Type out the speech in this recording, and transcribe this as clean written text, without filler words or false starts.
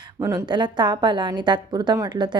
म्हणून त्याला ताप आला आणि तात्पुरता म्हटलं.